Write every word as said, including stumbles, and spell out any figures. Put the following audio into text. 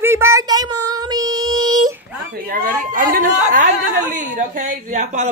Happy birthday, mommy! Okay, y'all ready? I'm gonna I'm gonna lead, okay? So y'all follow.